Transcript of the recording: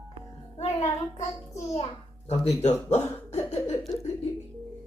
왜 랑까지야? 각기 쪘어?